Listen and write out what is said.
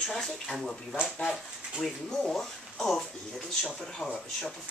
Traffic, and we'll be right back with more of Little Shop of Horror.